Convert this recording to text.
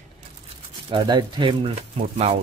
Ở đây thêm một màu.